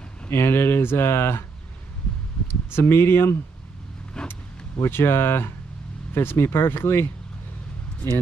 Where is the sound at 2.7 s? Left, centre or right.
Left.